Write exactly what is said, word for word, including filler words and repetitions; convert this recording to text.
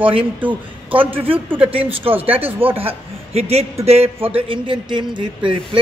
For him to contribute to the team's cause. That is what he did today for the Indian team. He played.